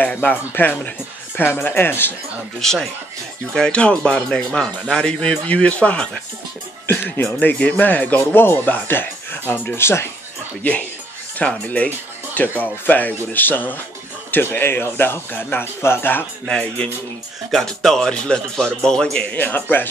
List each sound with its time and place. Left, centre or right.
0.1 s speech: left
2.6 s speech: centre
7.2 s speech: left
7.5 s speech: centre; by 10.0 s left
10.6 s speech: left
16.4 s speech: centre
19.3 s speech: left